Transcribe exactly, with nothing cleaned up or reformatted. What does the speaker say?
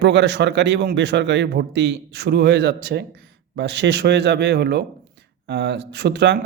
প্রকারের সরকারি এবং বেসরকারি ভর্তি শুরু হয়ে যাচ্ছে বা শেষ হয়ে যাবে হলো। সুতরাং।